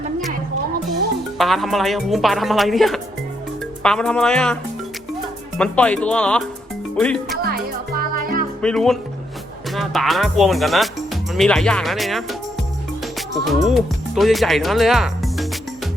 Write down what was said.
มันหงายท้องอะบูม ปลาทำอะไรอะภูมิปลาทำอะไรเนี่ย ปลามันทำอะไรอะมันปล่อยตัวเหรอ อุ้ย ปลาไหลเหรอปลาอะไรอ่ะ ไม่รู้ หน้าตาน่ากลัวเหมือนกันนะ มันมีหลายอย่างนะเนี่ยนะ โอ้โห ตัวใหญ่ๆทั้งนั้นเลยอะ